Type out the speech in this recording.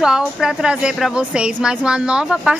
Pessoal, para trazer para vocês mais uma nova parceria.